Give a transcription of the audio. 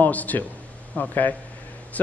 Almost 2, okay?